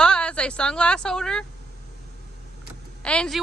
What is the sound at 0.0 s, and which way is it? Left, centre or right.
A woman's voice, centre.